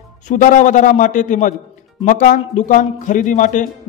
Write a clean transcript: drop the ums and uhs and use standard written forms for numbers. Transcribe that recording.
સુધારા વધારા માટે તેમજ મકાન દુકાન ખરીદી માટે.